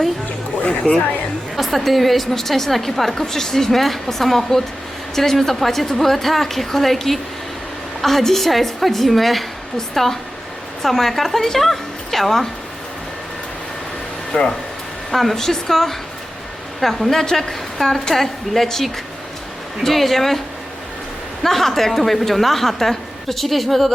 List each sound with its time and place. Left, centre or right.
1.5 s a woman's voice: centre
14.3 s speech: left
15.1 s a woman's voice: centre
21.4 s a woman's voice: centre